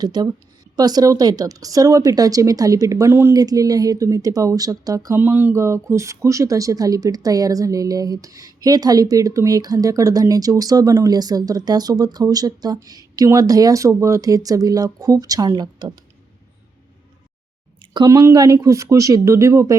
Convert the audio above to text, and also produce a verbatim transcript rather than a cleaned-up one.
पसरवता येतात. सर्व पिठाचे मी थालीपीठ बनवून घेतलेले आहे, तुम्ही ते पाहू शकता. खमंग खुसखुशीत असे थालीपीठ तयार झालेले आहेत. हे थालीपीठ तुम्ही एखाद्या कडधान्याची उसळ बनवली असेल तर त्यासोबत खाऊ शकता किंवा दह्यासोबत हे चवीला खूप छान लागतात. खमंग आणि खुसखुशीत दुधी भोपळ्याचे.